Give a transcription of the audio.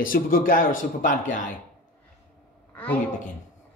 A super good guy or a super bad guy? Who are you picking?